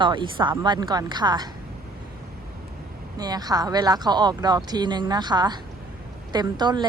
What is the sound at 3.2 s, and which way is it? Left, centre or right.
Speech, centre.